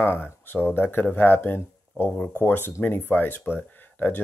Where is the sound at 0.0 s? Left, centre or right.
Left.